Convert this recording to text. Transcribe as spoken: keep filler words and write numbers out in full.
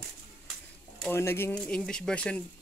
O naging English version.